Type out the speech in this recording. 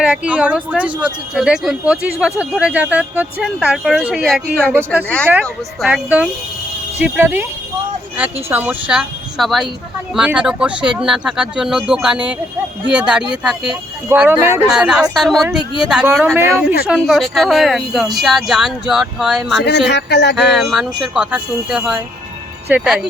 একই অবস্থা। 25 বছর চলছে। দেখুন, 25 বছর ধরে যাতায়াত করছেন, তারপরে সেই একই অবস্থা শিকার। একদম। শিপ্রাদি? একই সমস্যা, সবাই মাথার ওপর শেড না থাকার জন্য দোকানে গিয়ে দাঁড়িয়ে থাকে, গরমেও ভীষণ কষ্ট হয়। রাস্তার মধ্যে গিয়ে দাঁড়িয়ে থাকে, গরমেও ভীষণ কষ্ট হয় সেখানে ওই একদম। রিক্সা যানজট হয়, মানুষের ধাক্কা লাগে। হ্যাঁ, মানুষের কথা শুনতে হয়। সেটাই। একই।